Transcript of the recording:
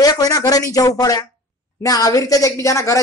કોઈના ઘરે નહીં જવું પડે ને આવી રીતે જ એકબીજાના ઘરે.